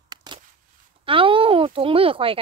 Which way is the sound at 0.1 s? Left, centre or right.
Centre.